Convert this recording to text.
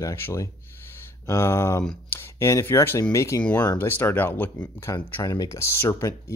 Actually. And if you're actually making worms, I started out looking, kind of trying to make a serpent.